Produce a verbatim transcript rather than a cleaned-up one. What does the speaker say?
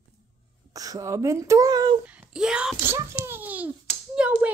Coming through. Yeah. No way.